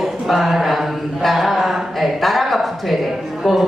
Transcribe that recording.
바람 따라, 네, 따라가 붙어야 돼.